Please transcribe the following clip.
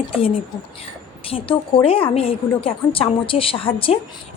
থেতিয়ে নেব। থেঁতো করে আমি এগুলোকে এখন চামচের সাহায্যে।